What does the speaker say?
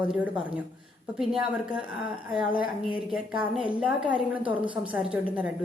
സഹോദരിയോട് പറഞ്ഞു. അപ്പൊ പിന്നെ അവർക്ക് അയാളെ അംഗീകരിക്കാൻ, കാരണം എല്ലാ കാര്യങ്ങളും തുറന്ന് സംസാരിച്ചുകൊണ്ടിരുന്ന രണ്ടു.